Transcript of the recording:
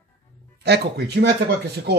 Ecco qui, ci mette qualche secondo.